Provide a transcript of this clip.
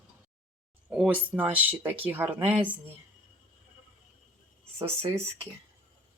Ось наші такі гарнезні сосиски.